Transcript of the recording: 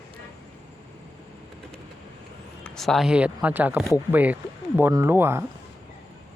สาเหตุมาจากกระปุกเบรกบนรั่ว